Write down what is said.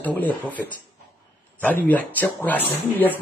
Wale yɛ prophet. Saa de wi akyɛ koraa 7 years.